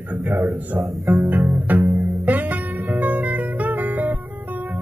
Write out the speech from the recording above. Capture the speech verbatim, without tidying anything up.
Concordant song.